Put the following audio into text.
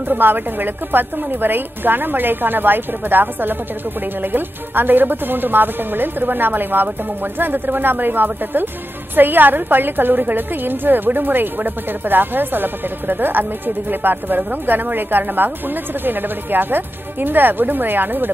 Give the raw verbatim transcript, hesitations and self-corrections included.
மாவட்டங்களுக்கு பத்து மணி வரை கனமழைக்கான வாய்ப்பு இருப்பதாக சொல்லப்பட்டிருக்கக்கூடிய நிலையில் அந்த இருபத்தி மூன்று மாவட்டங்களில் திருவண்ணாமலை மாவட்டமும் ஒன்று. அந்த திருவண்ணாமலை மாவட்டத்தில் செய்யாறில் பள்ளி கல்லூரிகளுக்கு இன்று விடுமுறை விடப்பட்டிருப்பதாக சொல்லப்பட்டிருக்கிறது. அண்மை செய்திகளை பார்த்து வருகிறோம். கனமழை காரணமாக முன்னெச்சரிக்கை நடவடிக்கையாக இந்த விடுமுறையானது.